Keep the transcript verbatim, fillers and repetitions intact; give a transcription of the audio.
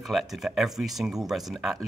Collected for every single resident at